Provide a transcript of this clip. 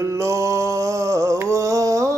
Lord.